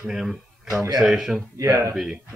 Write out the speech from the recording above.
Man conversation. Yeah. That would be.